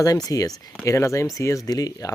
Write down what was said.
এরানাজাইম CS দিলে।